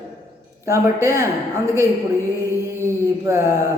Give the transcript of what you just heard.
కాబట్టి అందుకే ఇప్పుడు ఈ.